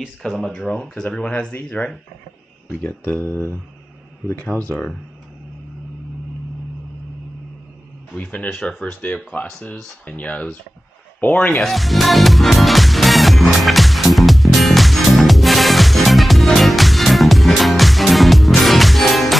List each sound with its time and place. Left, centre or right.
0.2 s speech: centre; by 4.6 s left
4.6 s speech: centre
8.1 s speech: left
11.5 s music: centre